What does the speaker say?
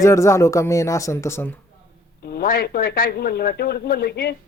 जड झालो का मेन असं तसं? नाही, तो काहीच म्हणलं नाही, तेवढंच म्हणलं की.